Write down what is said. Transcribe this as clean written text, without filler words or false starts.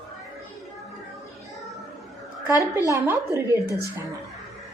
கருப்பு இல்லாமல் துருவி எடுத்து வச்சுக்காங்க.